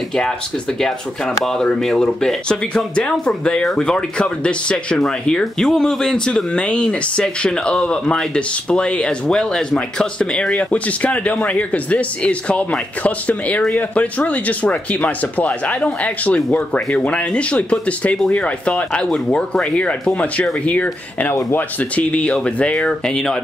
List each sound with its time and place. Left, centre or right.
0.7 s speech: centre